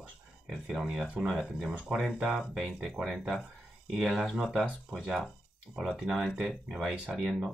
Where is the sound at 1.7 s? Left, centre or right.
Right.